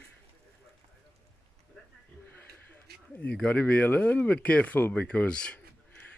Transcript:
You got to be a little bit careful because